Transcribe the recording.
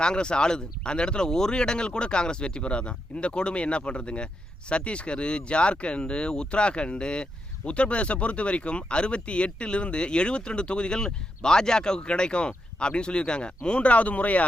காங்கிரஸ் ஆளுது. அந்த இடத்துல ஒரு இடங்கள் கூட காங்கிரஸ் வெற்றி பெறாதான். இந்த கொடுமை என்ன பண்ணுறதுங்க? சத்தீஸ்கர், ஜார்க்கண்டு, உத்தராகண்டு, உத்தரப்பிரதேச பொறுத்த வரைக்கும் 68லிருந்து 72 தொகுதிகள் பாஜகவுக்கு கிடைக்கும் அப்படின்னு சொல்லியிருக்காங்க. மூன்றாவது முறையாக.